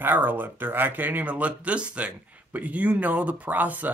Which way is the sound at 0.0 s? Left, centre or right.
Right.